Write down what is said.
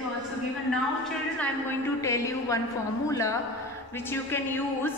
Also given. Now children, I am going to tell you one formula which you can use.